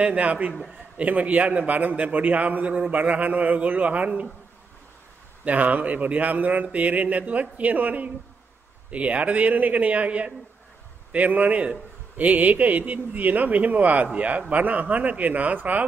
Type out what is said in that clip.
දැන් අපි එහෙම කියන්න බණ දැන් පොඩි හාමුදුරුවෝ බණ අහනවා ඔයගොල්ලෝ අහන්නේ. දැන් මේ පොඩි හාමුදුරුවන්ට තේරෙන්නේ නැතුවත් කියනවනේ ඒක. ඒක එයාට තේරෙන එක නේ එයා කියන්නේ. තේරෙනව නේද? ඒක ඉතින් තියෙනවා මෙහෙම වාසියක්. බණ අහන කෙනා.